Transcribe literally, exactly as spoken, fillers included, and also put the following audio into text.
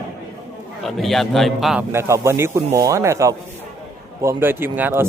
ขออนุญาตถ่ายภาพนะครับ วันนี้คุณหมอนะครับ พร้อมด้วยทีมงานอ.